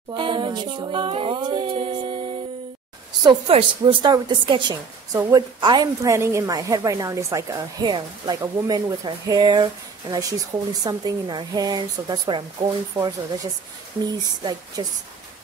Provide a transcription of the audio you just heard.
Amateur artist. So first, we'll start with the sketching. So what I am planning in my head right now is like a hair, like a woman with her hair, and like she's holding something in her hand. So that's what I'm going for. So that's just me like just